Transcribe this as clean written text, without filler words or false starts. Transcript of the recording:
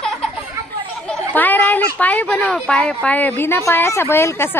पाय राहिले, पाय बनव, पाय पाय. बिना पायाचा बैल कसा?